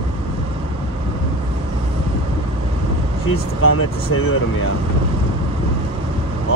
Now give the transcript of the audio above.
Şu istikameti seviyorum ya.